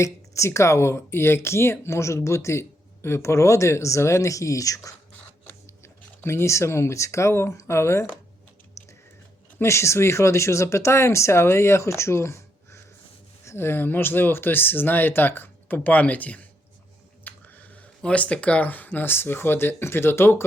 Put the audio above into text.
Цікаво, які можуть бути породи зелених яєчок. Мені самому цікаво, але ми ще своїх родичів запитаємося, але я хочу, можливо, хтось знає так, по пам'яті. Ось така у нас виходить підготовка.